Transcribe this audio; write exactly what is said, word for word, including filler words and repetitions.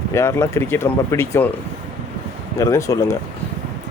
யாரெல்லாம் கிரிக்கெட் ரொம்ப பிடிக்குங்கிறதையும் சொல்லுங்கள்.